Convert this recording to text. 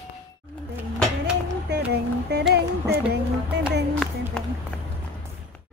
Teng, teng, teng, teng, teng, teng, teng.